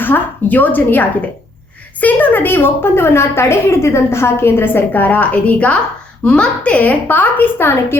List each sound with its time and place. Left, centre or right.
0.0 s a woman's voice: left